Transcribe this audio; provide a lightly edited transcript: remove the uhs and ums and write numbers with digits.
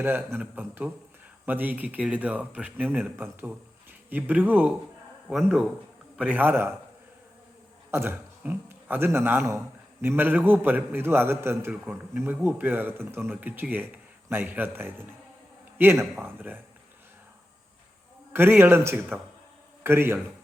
ನೆನಪಂತು, ಮತ್ತು ಈಕೆ ಕೇಳಿದ ಪ್ರಶ್ನೆಯೂ ನೆನಪಂತು. ಇಬ್ಬರಿಗೂ ಒಂದು ಪರಿಹಾರ ಅದ. ಅದನ್ನು ನಾನು ನಿಮ್ಮೆಲ್ಲರಿಗೂ ಇದು ಆಗುತ್ತೆ ಅಂತ ತಿಳ್ಕೊಂಡು ನಿಮಗೂ ಉಪಯೋಗ ಆಗುತ್ತೆ ಅಂತ ಅನ್ನೋ ಕಿಚ್ಚಿಗೆ ನಾ ಈಗ ಹೇಳ್ತಾ ಇದ್ದೇನೆ. ಏನಪ್ಪ ಅಂದರೆ, ಕರಿ ಎಳ್ಳನ್ನು ಸಿಗ್ತಾವೆ, ಕರಿ ಎಳ್ಳು.